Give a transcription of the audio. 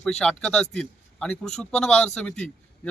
पैसे अटकत असतील आणि कृषी उत्पन्न बाजार समिती.